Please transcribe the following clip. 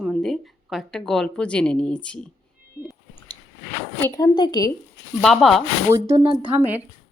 সম্বন্ধে কয়েকটা গল্প জেনে নিয়েছি। এখান থেকে বাবা বৈদ্যনাথ ধামের।